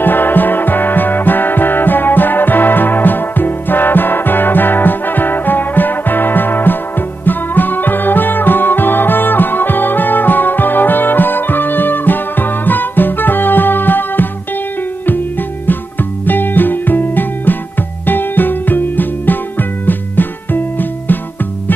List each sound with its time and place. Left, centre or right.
0.0 s music: left
15.6 s music: left